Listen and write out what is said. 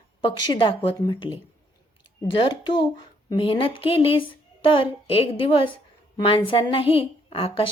पक्षी दाखवत म्हटले, "जर तू मेहनत केलीस तर एक दिवस माणसांनाही आकाशात.